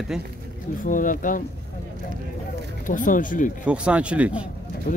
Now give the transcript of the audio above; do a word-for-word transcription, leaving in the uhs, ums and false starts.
Telefon raqam to'qson uchlik. To'qson uchlik.